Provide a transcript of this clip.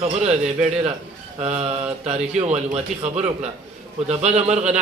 خبره ده، بیا ډېره تاریخي او معلوماتي خبره وکړه، خو د بده مرغه.